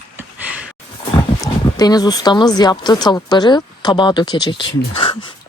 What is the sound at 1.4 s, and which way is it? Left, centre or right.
Speech, centre.